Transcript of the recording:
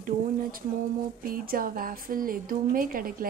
Doughnuts, momo, pizza, waffle எதுவுமே கிடைக்கல.